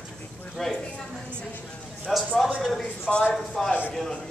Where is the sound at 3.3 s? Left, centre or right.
Centre.